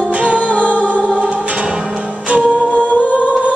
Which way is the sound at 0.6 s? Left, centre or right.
Left.